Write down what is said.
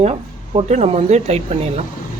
போட்டு நம்ம வந்து டைட் பண்ணிடலாம்.